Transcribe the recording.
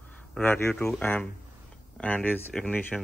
Radio 2M and its ignition.